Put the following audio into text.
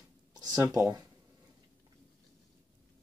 Simple.